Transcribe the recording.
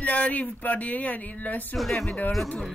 Il arrive par derrière, il la soulève et le retourne.